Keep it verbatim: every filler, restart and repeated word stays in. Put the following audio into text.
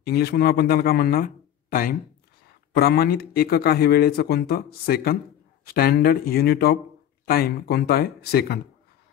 इंग्लिशमधून आपण त्याला काय म्हणणार? टाईम. प्रमाणित एकक आहे वेळेचं कोणतं? Second. Standard unit of time कोणता आहे? सेकंद.